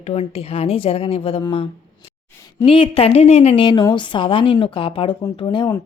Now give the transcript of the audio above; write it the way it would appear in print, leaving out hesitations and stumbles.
ఎటువంటి హాని జరగనివ్వదమ్మా. నీ తండ్రినైన నేను సదా నిన్ను కాపాడుకుంటూనే ఉంటా.